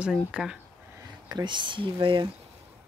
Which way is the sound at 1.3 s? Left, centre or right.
Right.